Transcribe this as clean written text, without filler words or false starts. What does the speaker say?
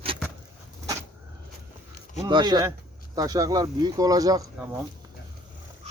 Bunun ne? Taşaklar büyük olacak. Tamam.